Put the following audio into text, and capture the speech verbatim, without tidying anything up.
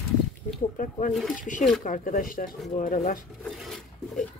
Ne toprak var ne hiçbir şey yok arkadaşlar bu aralar.